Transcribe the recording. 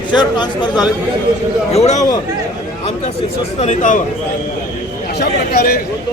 Share transfer झाले. एवढ्यावर आमच्या शीर्षस्थ नेत्यावर अशा प्रकारे.